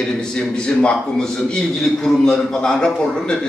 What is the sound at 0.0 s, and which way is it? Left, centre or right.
A man's voice, centre.